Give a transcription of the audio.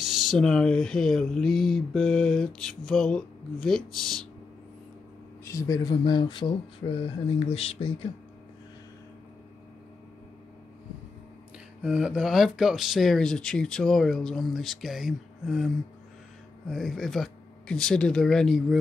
Scenario here, Liebertwolkwitz, which is a bit of a mouthful for an English speaker. I've got a series of tutorials on this game. If I consider there are any